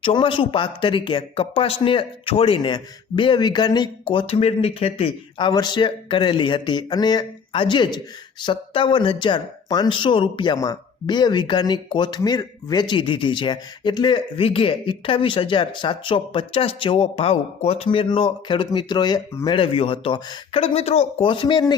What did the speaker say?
ચોમાસું પાક તરીકે કપાસને છોડીને 2 વીઘાની કોથમીરની ખેતી આ વર્ષે કરેલી હતી અને આજે જ 57,500 રૂપિયામાં 2 વીઘાની કોથમીર વેચી દીધી છે. એટલે વીઘે 28,750 જેવો ભાવ કોથમીરનો ખેડૂત મિત્રોએ મેળવ્યો હતો. ખેડૂત મિત્રો, કોથમીરની